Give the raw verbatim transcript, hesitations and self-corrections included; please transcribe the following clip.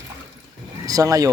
Sa ngayon,